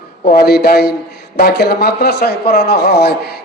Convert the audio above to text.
ওয়ালিদাইন। দাখিল মাদ্রাসায় পড়ানো হয়।